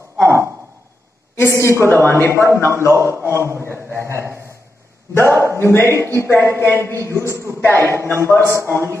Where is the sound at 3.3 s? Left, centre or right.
Right.